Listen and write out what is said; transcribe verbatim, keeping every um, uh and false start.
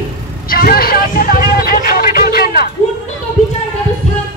যারা সামনে দাঁড়িয়ে আছেন ছবি তুলছেন না। উন্নত বিচার ব্যবস্থা।